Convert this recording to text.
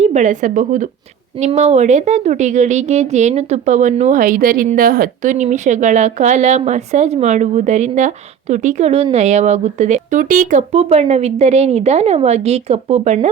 ಬಳಸಬಹುದು. ನಿಮ್ಮ ಒಡೆದ ತುಟಿಗಳಿಗೆ ಜೇನುತುಪ್ಪವನ್ನು 5ರಿಂದ 10 ನಿಮಿಷಗಳ ಕಾಲ ಮಸಾಜ್ ಮಾಡುವುದರಿಂದ ತುಟಿಗಳು ನಯವಾಗುತ್ತದೆ. ತುಟಿ ಕಪ್ಪು ಬಣ್ಣವಿದ್ದರೆ ನಿಧಾನವಾಗಿ ಕಪ್ಪು ಬಣ್ಣ.